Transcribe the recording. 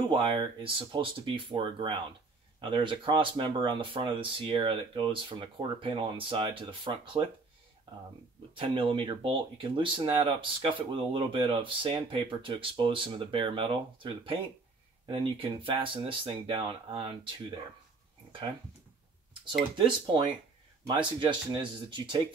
Wire is supposed to be for a ground. Now there's a cross member on the front of the Sierra that goes from the quarter panel on the side to the front clip with 10 millimeter bolt. You can loosen that up, scuff it with a little bit of sandpaper to expose some of the bare metal through the paint, and then you can fasten this thing down onto there. Okay. So at this point, my suggestion is that you take